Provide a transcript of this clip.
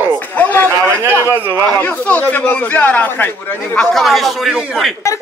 Abanyabibazo baba. Iyo usohotse mu nzu yarakaye akabahishurira ukuri.